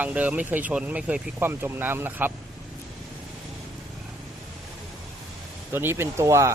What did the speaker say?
เดิมไม่เคยชน ไม่เคยพลิกคว่ำจมน้ำนะครับ ตัวนี้เป็นตัว